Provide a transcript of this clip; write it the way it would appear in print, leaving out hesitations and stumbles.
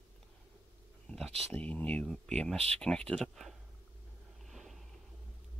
That's the new BMS connected up.